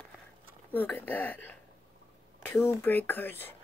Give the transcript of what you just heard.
Look at that. 2 break cards.